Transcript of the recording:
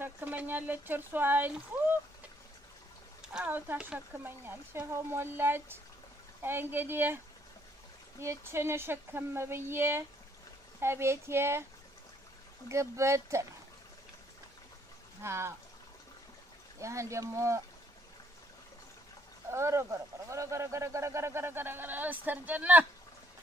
ታሸክመኛለች እርሷ አይልፉ። አዎ ታሸክመኛለች። ይኸው ሞላች። እንግዲህ ይችን ሽክም ብዬ ከቤቴ ግብት ነው። አዎ ይህን ደግሞ ስተርጀና።